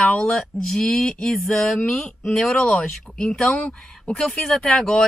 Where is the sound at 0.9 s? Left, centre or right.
Centre.